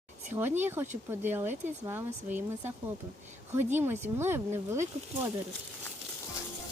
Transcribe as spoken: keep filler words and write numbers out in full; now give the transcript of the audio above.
Сьогодні я хочу поділитися з вами своїми захопленнями. Ходімо зі мною в невелику подорож.